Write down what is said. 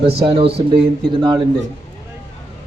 സെബസ്ത്യാനോസിന്റെയും തിരുനാളിന്റെ.